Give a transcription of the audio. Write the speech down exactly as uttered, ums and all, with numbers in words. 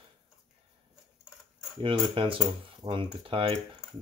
Usually depends of, on the type.